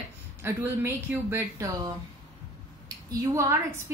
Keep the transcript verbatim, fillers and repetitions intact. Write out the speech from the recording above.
It will make you bit, uh, you are experiencing.